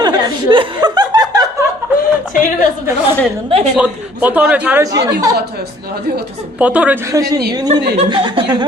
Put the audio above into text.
아니고 제 이름이었으면 대답 안 했는데. 버터를 자르신 라디오 같아요. 라디오 같았어. 버터를 자르신 윤희님. 이름.